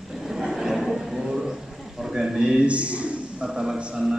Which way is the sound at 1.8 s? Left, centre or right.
Centre.